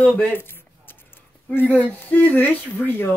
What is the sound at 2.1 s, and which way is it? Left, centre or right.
Speech, left.